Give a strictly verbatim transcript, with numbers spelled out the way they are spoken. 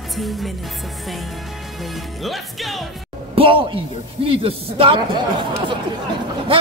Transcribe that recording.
fifteen Minutes of Fame Radio. Let's go! Ball eater. You need to stop that.